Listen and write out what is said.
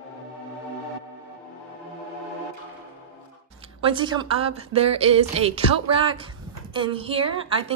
Once you come up, there is a coat rack in here. I think